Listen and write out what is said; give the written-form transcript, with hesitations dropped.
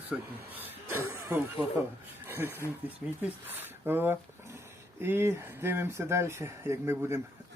Сотні. Смійтесь, смійтесь. О. І дивимося далі, як ми будемо.